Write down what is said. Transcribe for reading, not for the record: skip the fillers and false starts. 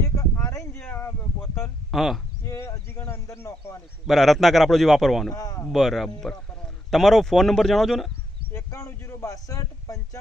એક આ રહી ને જે આ બોતલ, એ હજી ગણ અંદર નાખવાની છે. બરાબર, રત્નાકર આપણો જે વાપરવાનું. હા, બરાબર. એ વાપરવાની. તમારો ફોન નંબર જણાવજો ને. 91062.